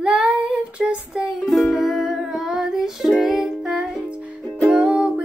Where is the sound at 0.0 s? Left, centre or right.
Centre.